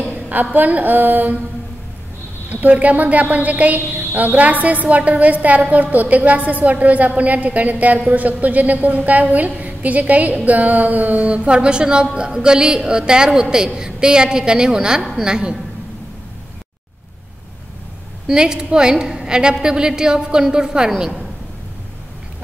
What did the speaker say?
आपण थोडक्यामध्ये आपण जे काही ग्रासेस वॉटरवेज तयार करतो, ते ग्रासेस वॉटरवेज आपण या ठिकाणी तयार करू शकतो, जेणेकरून काय होईल की जे काही फॉर्मेशन ऑफ गली तयार होते ते या ठिकाणी होणार नाही. Next point, adaptability of contour farming.